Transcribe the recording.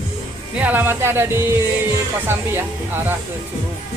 Ini alamatnya ada di Kosambi ya, arah ke Curug.